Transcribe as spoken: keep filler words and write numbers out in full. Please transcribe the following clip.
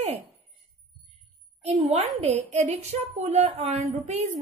In one day, a rickshaw puller earned rupees.